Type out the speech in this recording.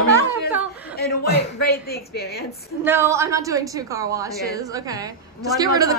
And wait, rate the experience. No, I'm not doing two car washes. Okay. Just get rid of the